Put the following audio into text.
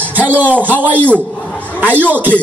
Hello, how are you? Are you okay?